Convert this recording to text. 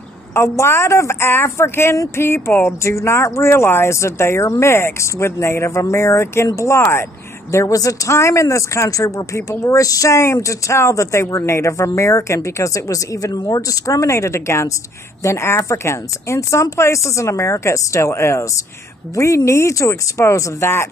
A lot of African people do not realize that they are mixed with Native American blood. There was a time in this country where people were ashamed to tell that they were Native American because it was even more discriminated against than Africans. In some places in America, it still is. We need to expose that.